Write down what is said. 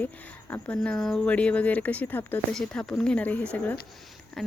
आपण वडी वगैरे कशी थापतो तशी थापून घेणार आहे हे सगळं. आणि.